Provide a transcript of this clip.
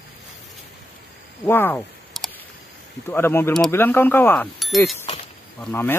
Wow, itu ada mobil-mobilan kawan-kawan. Wis, warna merah.